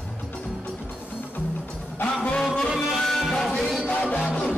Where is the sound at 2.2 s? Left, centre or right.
Left.